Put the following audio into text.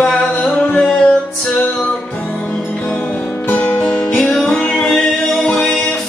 By the red top, you and me, we.